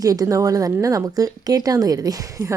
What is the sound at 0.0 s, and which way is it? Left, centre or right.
A woman's voice, right.